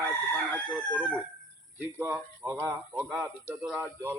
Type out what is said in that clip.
সুপানাশ তরুবু ঝিগ খগা খগা বিদ্যাধরা জল।